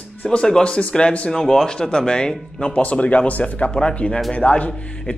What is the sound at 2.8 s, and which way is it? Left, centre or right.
Speech, left.